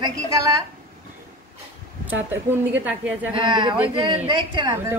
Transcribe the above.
এটা কি কালার? কোন দিকে তাকিয়ে আছে এখন? হ্যাঁ, ওই যে দেখছে না তো।